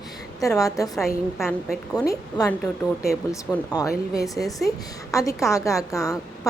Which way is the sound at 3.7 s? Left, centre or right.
Centre.